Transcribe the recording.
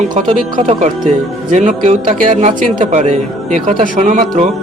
ক্ষতবিক্ষত করতে, যেন কেউ তাকে আর না চিনতে পারে। একথা শোনা মাত্র।